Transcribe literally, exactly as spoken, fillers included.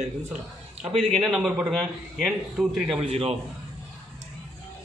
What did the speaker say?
இருக்குன்னு சொல்கிறேன். அப்போ இதுக்கு என்ன நம்பர் போட்டுருக்கேன்? N two three double zero.